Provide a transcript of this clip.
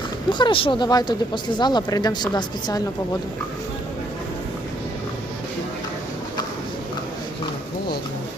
Ну хорошо, давай тоді після зала прийдемо сюди спеціально по воду. Ну ладно.